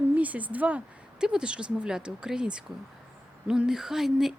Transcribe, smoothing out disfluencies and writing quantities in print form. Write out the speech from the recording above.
Місяць-два ти будеш розмовляти українською. Ну, нехай не.